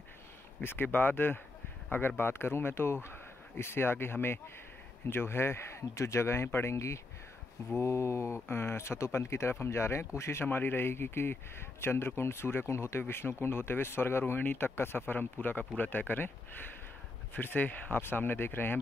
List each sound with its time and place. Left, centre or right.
0.6 s speech: left
17.3 s speech: left